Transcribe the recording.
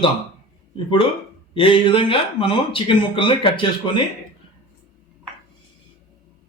ఇప్పుడు ఏ విధంగా మనం చికెన్ ముక్కల్ని కట్ చేసుకొని.